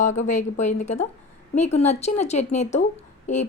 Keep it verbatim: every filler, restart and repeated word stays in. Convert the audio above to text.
బాగా వేగిపోయింది కదా. మీకు నచ్చిన చట్నీతో ఈ.